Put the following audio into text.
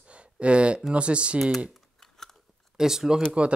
No sé si es lógico.